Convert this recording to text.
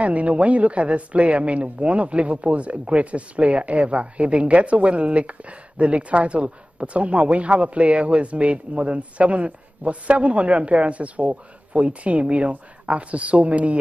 And, you know, when you look at this player, I mean, one of Liverpool's greatest player ever. He didn't get to win the league title, but somehow when you have a player who has made more than 700 appearances for a team, you know, after so many